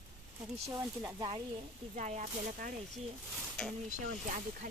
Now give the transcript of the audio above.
तर ही शेवंतीला जाळी आहे, ती जाळी आपल्याला काढायची आहे, म्हणून ही शेवंती आधी खाली.